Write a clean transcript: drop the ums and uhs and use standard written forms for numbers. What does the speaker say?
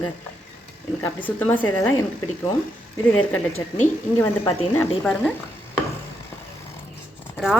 எனக்கு அப்படி சுத்தமாக செய்கிறது தான் எனக்கு பிடிக்கும். இது வேர்க்கடலை சட்னி. இங்கே வந்து பார்த்தீங்கன்னா அப்படியே பாருங்கள்.